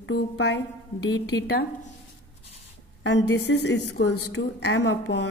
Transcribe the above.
2 pi d theta, and this is equals to m upon.